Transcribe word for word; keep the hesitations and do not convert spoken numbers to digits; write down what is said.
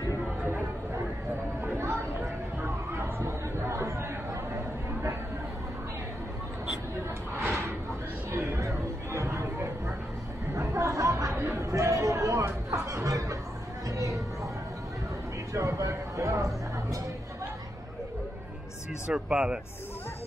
Caesar Palace.